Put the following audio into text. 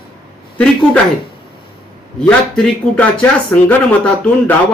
त्रिकूट आहेत. या त्रिकुटाच्या संगनमतातून डाव.